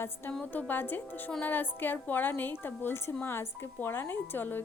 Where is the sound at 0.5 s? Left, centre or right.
Left.